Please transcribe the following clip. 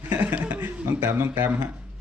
น้องแต้มน้องแต้มฮะ